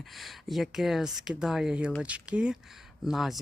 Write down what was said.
яке скидає гілочки на зиму.